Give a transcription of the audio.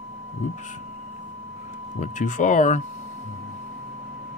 Oops. Went too far.